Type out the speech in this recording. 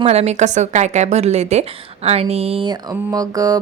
तुम्हाला मी कसं काय काय भरले ते. आणि मग.